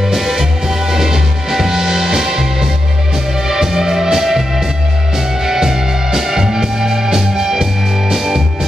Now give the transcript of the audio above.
(no speech)